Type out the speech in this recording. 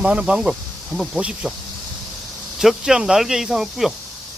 하는 방법 한번 보십시오. 적재함 날개 이상 없고요.